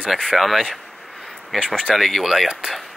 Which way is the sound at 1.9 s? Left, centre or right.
Centre.